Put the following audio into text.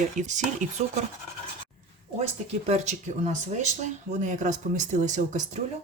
І сіль, і цукор. Ось такі перчики у нас вийшли. Вони якраз помістилися у кастрюлю.